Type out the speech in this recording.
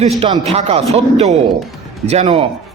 প্রতিষ্ঠান থাকা সত্ত্বেও যেন।